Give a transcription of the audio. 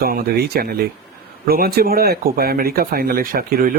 আমাদের এই চ্যানেলে। রোমাঞ্চে ভরা এক কোপা আমেরিকা ফাইনালের সাক্ষী রইল।